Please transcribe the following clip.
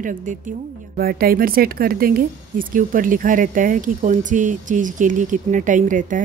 रख देती हूँ। टाइमर सेट कर देंगे। इसके ऊपर लिखा रहता है कि कौन सी चीज़ के लिए कितना टाइम रहता है।